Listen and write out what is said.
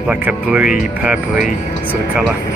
Like a bluey, purpley sort of colour.